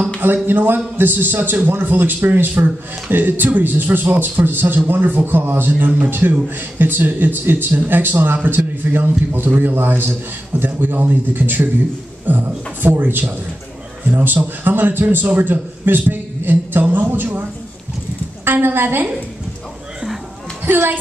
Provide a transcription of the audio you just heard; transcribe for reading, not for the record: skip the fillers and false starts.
Like, you know what? This is such a wonderful experience for two reasons. First of all, it's for such a wonderful cause, and number two, it's an excellent opportunity for young people to realize that we all need to contribute for each other. You know, so I'm going to turn this over to Miss Peyton and tell them how old you are. I'm 11. Who likes